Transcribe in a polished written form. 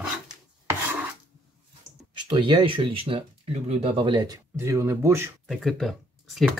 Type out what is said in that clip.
Что я еще лично люблю добавлять в зеленый борщ, так это слегка